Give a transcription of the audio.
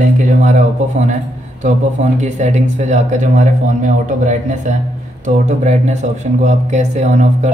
कि जो हमारा ओप्पो फ़ोन है, तो ओप्पो फ़ोन की सेटिंग्स पे जाकर जो हमारे फ़ोन में ऑटो ब्राइटनेस है, तो auto brightness option को आप कैसे ऑन ऑफ कर।